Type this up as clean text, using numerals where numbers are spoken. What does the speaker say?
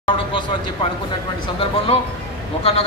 కోసం అని చెప్పి అనుకున్నటువంటి సందర్భంలో ఒకనొక